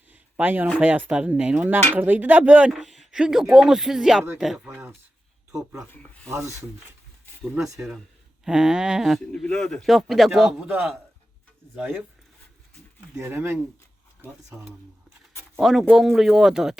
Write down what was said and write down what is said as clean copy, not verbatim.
Banyonun fayanslarını neyin? Ondan kırdıydı da ben. Çünkü konusuz yaptı. Oradaki de fayans. Toprak. Az ısınmış. Bunlar seramik. He. Şimdi birader. Yok bir de Ya bu da zayıf. Deremen sağlam. Onu konuluyordu.